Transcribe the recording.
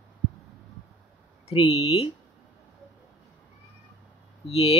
3, ये।